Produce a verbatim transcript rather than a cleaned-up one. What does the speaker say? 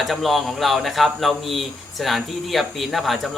จำลองของเรานะครับ เรามีสถานที่ที่จะปีนหน้าผาจำลอง